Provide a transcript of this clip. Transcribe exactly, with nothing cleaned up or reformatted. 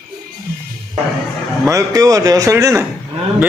Mike કેવો છે? અસલ છે ને?